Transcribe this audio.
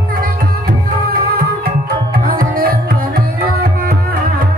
(no speech)